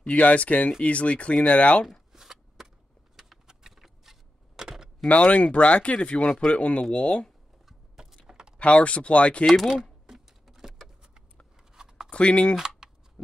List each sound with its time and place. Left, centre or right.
0.0 s speech: left
1.9 s shuffling cards: centre
3.2 s vehicle: centre
5.0 s speech: left
7.6 s a sound: centre
8.3 s typing: centre
8.5 s speech: left
9.5 s speech: centre
10.0 s typing: centre
11.7 s a sound: centre
12.1 s speech: left
12.5 s typing: centre